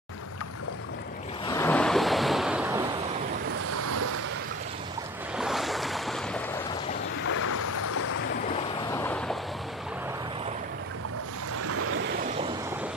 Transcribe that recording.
(no speech)